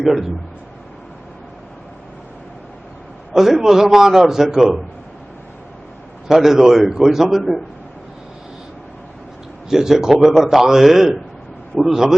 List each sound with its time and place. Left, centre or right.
0.0 s speech: centre
3.3 s a man's voice: centre
6.2 s a man's voice: centre
9.6 s a man's voice: centre